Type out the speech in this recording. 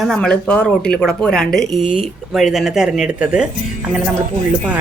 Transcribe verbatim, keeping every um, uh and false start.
നമ്മളിപ്പോൾ റോട്ടിൽ കൂടെ പോരാണ്ട് ഈ വഴി തന്നെ തിരഞ്ഞെടുത്തത്. അങ്ങനെ നമ്മളിപ്പോൾ ഉള്ളു.